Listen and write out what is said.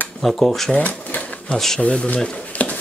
לכוח שלה, אז שווה באמת.